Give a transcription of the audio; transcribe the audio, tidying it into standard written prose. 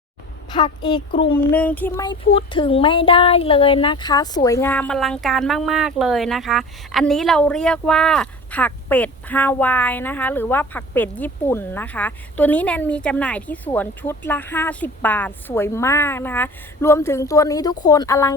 ผักอีกกลุ่มหนึ่งที่ไม่พูดถึงไม่ได้เลยนะคะ สวยงามอลังการมากๆเลยนะคะ อันนี้เราเรียกว่าผักเป็ดฮาวายนะคะ หรือว่าผักเป็ดญี่ปุ่นนะคะ ตัวนี้แนนมีจำหน่ายที่สวนชุดละ 50 บาทสวยมากนะคะ รวมถึงตัวนี้ทุกคนอลัง